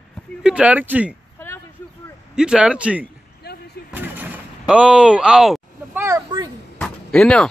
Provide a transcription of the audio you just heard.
You trying to cheat. You trying to cheat. Oh, oh. The bird breathing. In there.